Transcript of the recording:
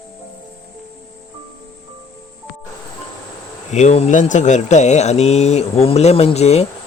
हे हुमल्यांचं घरटं आहे आणि हुमले म्हणजे.